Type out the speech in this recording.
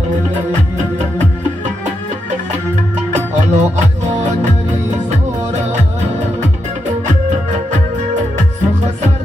حالا ای مادری زورم.